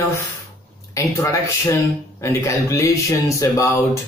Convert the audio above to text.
Introduction and calculations about